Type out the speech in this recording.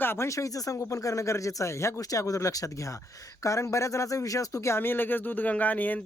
गाभण शेळीचं संगोपन करणं गरजेचं आहे. ह्या गोष्टी अगोदर लक्षात घ्या, कारण बऱ्याच जणांचा विषय असतो की आम्ही लगेच दूधगंगा आणि.